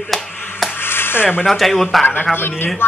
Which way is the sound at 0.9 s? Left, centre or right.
Left.